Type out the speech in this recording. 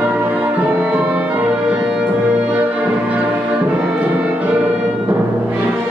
(no speech)